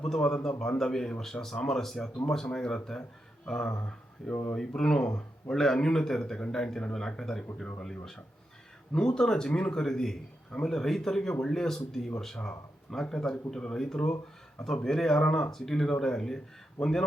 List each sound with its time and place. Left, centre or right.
0.1 s speech: centre